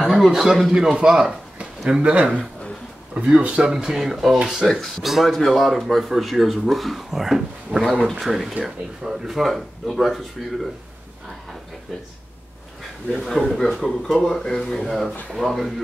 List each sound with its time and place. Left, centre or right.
0.0 s speech: centre
3.4 s speech: right
3.7 s speech: centre
13.1 s speech: centre